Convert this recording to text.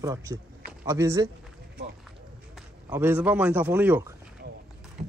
Справки. ABS? Bor. ABS bor, magnitofoni yo'q.